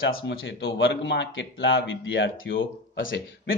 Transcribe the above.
50મો છે, તો વર્ગમાં કેટલા વિદ્યાર્થીઓ હશે?